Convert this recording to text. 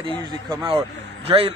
They usually come out. Or Dre.